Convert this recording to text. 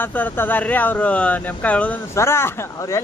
Sir ಅದಾರ್ರಿ. ಅವ್ರು ನೆಮ್ಕ ಹೇಳೋದಂದ್ರ ಸರ ಅವ್ರು.